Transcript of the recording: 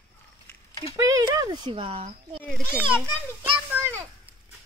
ഇപ്പഴേ ഇടാതെ ശിവ, എടുക്കല്ലേ.